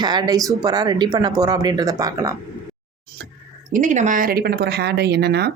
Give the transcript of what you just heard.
Hair dye சூப்பராக ready பண்ண போகிறோம் அப்படின்றத பார்க்கலாம். இன்றைக்கி நம்ம ரெடி பண்ண போகிற ஹேர் டை என்னென்னா,